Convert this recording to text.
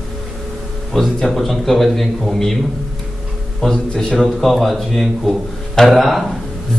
Pozycja początkowa dźwięku mim, pozycja środkowa dźwięku ra.